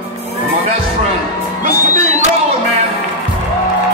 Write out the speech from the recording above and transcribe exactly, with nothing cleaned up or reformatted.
And my best friend, Mister Dean Roland, man.